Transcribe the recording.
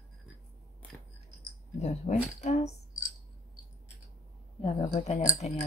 Dos vueltas. Las dos vueltas ya las tenía.